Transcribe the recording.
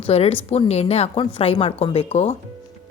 2 spoon ಎಣ್ಣೆ ಹಾಕ್ಕೊಂಡು fry ಮಾಡ್ಕೊಬೇಕು.